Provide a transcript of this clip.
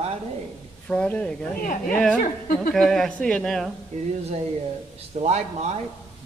Fried egg. Fried egg. Yeah, sure. Okay, I see it now. It is a stalagmite.